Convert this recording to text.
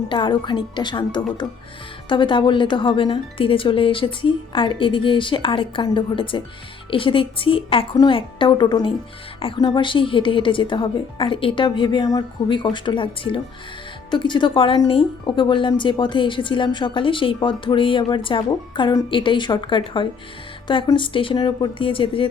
আরও খানিকটা শান্ত হতো। তবে তা বললে তো হবে না, তীরে চলে এসেছি। আর এদিকে এসে আরেক কাণ্ড ঘটেছে। এসে দেখছি এখনও একটাও টোটো নেই, এখন আবার সেই হেঁটে হেঁটে যেতে হবে। আর এটা ভেবে আমার খুবই কষ্ট লাগছিল। তো কিছু তো করার নেই, ওকে বললাম যে পথে এসেছিলাম সকালে সেই পথ ধরেই আবার যাব, কারণ এটাই শর্টকাট হয়। তো এখন স্টেশনের ওপর দিয়ে যেতে যেতে।